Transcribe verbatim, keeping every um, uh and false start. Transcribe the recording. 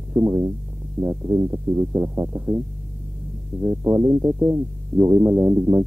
שומרים, מאתרים את הפעילות של הפת"חים ופועלים בהתאם, יורים עליהם בזמן.